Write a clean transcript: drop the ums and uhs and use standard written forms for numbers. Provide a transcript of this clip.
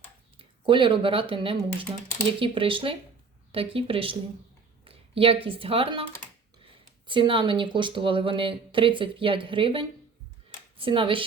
Колір обирати не можна. Які прийшли, такі прийшли. Якість гарна. Ціна мені коштували вони 35 гривень. Ціна.